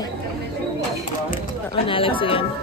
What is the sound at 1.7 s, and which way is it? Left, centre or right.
Speech, centre.